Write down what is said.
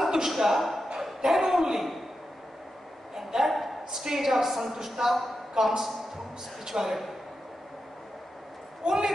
Santushta, then only, and that stage of Santushta comes through spirituality. Only